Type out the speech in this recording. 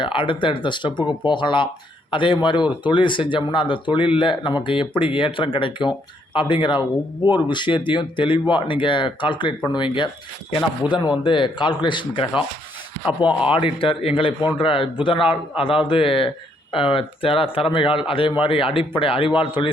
அடுத்தடுத்த ஸ்டெப்புக்கு போகலாம். அதே மாதிரி ஒரு தொழில் செஞ்சோம்னா அந்த தொழிலில் நமக்கு எப்படி ஏற்றம் கிடைக்கும் அப்படிங்கிற ஒவ்வொரு விஷயத்தையும் தெளிவாக நீங்கள் கால்குலேட் பண்ணுவீங்க. ஏன்னா புதன் வந்து கால்குலேஷன் கிரகம். அப்போது ஆடிட்டர் எங்களை போன்ற புதனால், அதாவது திறமைகள், அதே மாதிரி அடிப்படை அறிவால் தொழில்.